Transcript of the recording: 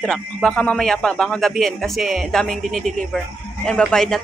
Truck. Baka mamaya pa, baka gabihin kasi daming dinideliver. Yan, babayad na.